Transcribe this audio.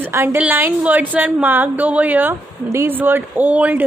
Underlined words are marked over here. These word old,